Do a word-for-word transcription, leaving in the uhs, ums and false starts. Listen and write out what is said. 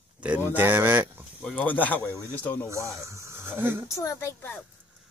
Didn't damn it. We're going that way. We just don't know why. Right? To a big boat.